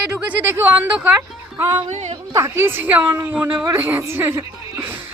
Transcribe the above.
ঢুকেছি দেখি অন্ধকার, আমি এরকম তাকিয়েছি, কেমন মনে পড়ে গেছে।